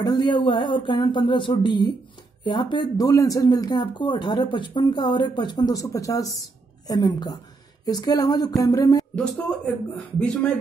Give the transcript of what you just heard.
Model दिया हुआ है और कैनन 1500D। यहाँ पे दो लेंसेज मिलते हैं आपको, 18-55 का और एक 55-250 mm का। इसके अलावा जो कैमरे में दोस्तों एक बीच में।